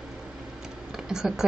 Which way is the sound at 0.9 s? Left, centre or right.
Centre.